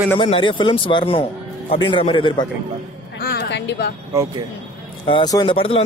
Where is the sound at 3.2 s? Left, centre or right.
Left.